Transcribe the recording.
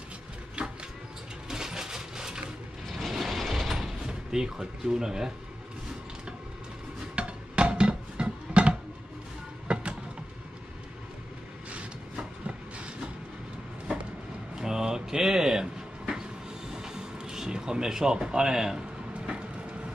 Tib qhov cub no. Ok, sim qhov me soj puas qab ne.